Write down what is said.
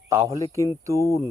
তাহলে কিন্তু।